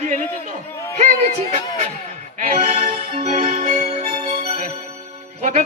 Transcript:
এনেছো তো? হ্যাঁ, এনেছি। হ্যাঁ। কথা।